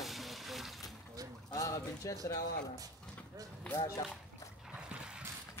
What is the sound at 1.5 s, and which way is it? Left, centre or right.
Speech, left.